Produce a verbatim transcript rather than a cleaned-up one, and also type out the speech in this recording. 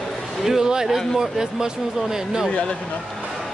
Do it like there's more there's mushrooms on there? No. I'll let you know.